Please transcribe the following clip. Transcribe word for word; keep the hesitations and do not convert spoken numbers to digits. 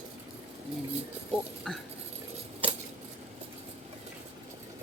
Yan po.